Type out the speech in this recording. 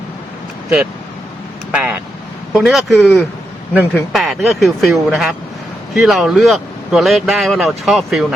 7 8 พวกนี้ก็คือ1ถึง8นี่ก็คือ feel นะครับ ที่เราเลือกตัวเลขได้ว่าเราชอบ feel ไหน